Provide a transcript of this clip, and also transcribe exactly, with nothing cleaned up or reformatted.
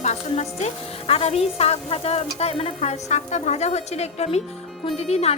বাসন মাজতে। আর আমি শাক ভাজাটা মানে শাকটা ভাজা হচ্ছিলো, একটু আমি খুন্তি দিয়ে নাড়া।